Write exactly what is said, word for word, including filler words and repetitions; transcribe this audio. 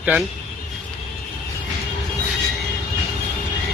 Stand.